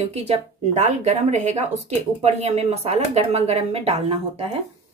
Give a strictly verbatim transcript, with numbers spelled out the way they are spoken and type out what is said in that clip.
क्योंकि जब दाल गर्म रहेगा उसके ऊपर ही हमें मसाला गर्मा गर्म में डालना होता है।